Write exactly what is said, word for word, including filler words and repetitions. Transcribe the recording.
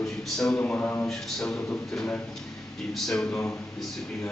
Pseudomoralność, pseudodoktrynę i pseudodyscyplinę.